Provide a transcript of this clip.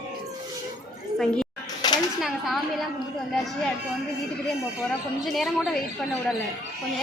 சங்கி. Friends, நாங்கள் சாமியெல்லாம் கும்பிட்டு வந்தாச்சு. அடுத்து வந்து வீட்டுக்கு தான் போக போகிறோம். கொஞ்சம் நேரம் கூட வெயிட் பண்ண விடலை. கொஞ்சம்.